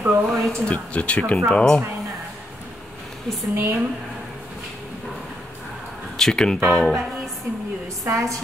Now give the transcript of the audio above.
Bowl original. The chicken bowl. China. Its name. Chicken bowl.